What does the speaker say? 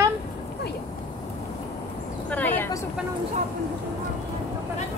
Kaya. Karaya. Pasok pa ng usapan.